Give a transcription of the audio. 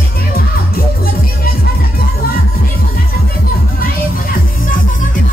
给我，我今天穿着光华，衣服拿上衣服，买衣服的，双手都给我。